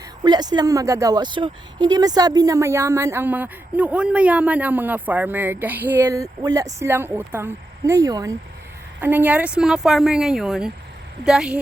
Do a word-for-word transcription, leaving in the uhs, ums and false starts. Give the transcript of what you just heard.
Wala silang magagawa. So, hindi masabi na mayaman ang mga, noon mayaman ang mga farmer dahil wala silang utang. Ngayon, ang nangyari sa mga farmer ngayon, dahil